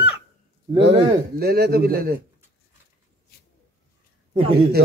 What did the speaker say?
ले ले। ले ले तो भी ले ले।